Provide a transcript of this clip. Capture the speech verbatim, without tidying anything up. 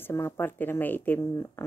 Sa mga parte ng may itim ang